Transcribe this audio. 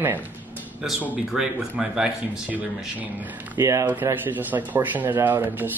Man. This will be great with my vacuum sealer machine. Yeah, we could actually just like portion it out and just